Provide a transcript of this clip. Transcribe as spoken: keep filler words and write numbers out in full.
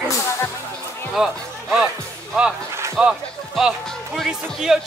Ó, ó, ó, ó, ó. Por isso que eu